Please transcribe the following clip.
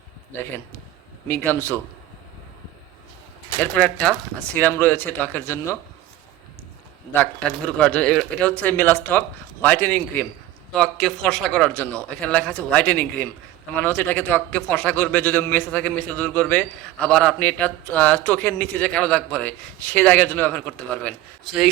দেখেন মিগামসু। এরপর একটা সিরাম রয়েছে ত্বকের জন্য, দাগ টাগ দূর করার জন্য। এটা হচ্ছে মেলাস্টক হোয়াইটেনিং ক্রিম, ত্বককে ফর্সা করার জন্য। এখানে লেখা আছে হোয়াইটেনিং ক্রিম, তার মানে হচ্ছে এটাকে ত্বককে ফর্সা করবে, যদি মেসা থাকে মেসা দূর করবে। আবার আপনি এটা চোখের নিচে যে কালো দাগ পড়ে সে দাগের জন্য ব্যবহার করতে পারবেন। সো এই।